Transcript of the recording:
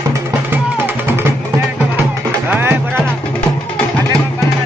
ಬರಲ್ಲ.